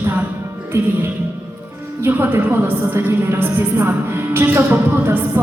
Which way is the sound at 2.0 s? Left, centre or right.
Right.